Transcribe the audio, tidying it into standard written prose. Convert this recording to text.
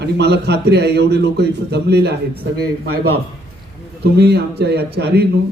आणि मला खात्री आहे, एवढे लोक इथं जमलेले आहेत, सगळे मायबाप, तुम्ही आमच्या या चारी.